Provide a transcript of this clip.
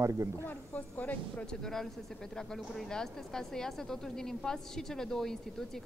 Mari gânduri. Cum ar fi fost corect procedural să se petreacă lucrurile astăzi ca să iasă totuși din impas și cele două instituții?